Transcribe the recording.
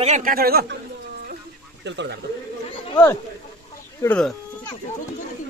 कहाँ चढेको? त्यसले तल झार त। केटो त।